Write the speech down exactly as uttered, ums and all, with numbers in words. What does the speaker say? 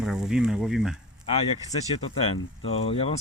Dobra, łowimy, łowimy. A jak chcecie, to ten, to ja wam.